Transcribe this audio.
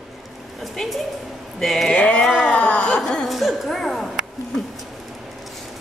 Nose painting? There. Yeah. Good girl.